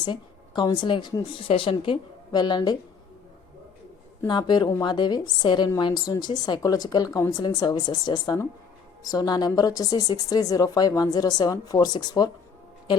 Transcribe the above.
Counselling సెషన్కి వెళ్ళండి. నా పేరు ఉమాదేవి, సేరెన్ మైండ్స్ నుంచి psychological counselling services చేస్తాను. సో నా నెంబర్ వచ్చేసి 6305107464.